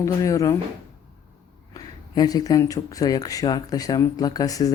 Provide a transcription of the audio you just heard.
Dolduruyorum. Gerçekten çok güzel yakışıyor arkadaşlar. Mutlaka siz